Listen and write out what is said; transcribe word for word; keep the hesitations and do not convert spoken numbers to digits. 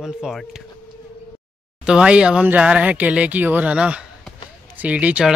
Fort. तो भाई अब हम जा रहे हैं किले की ओर, है ना। सीढ़ी चढ़।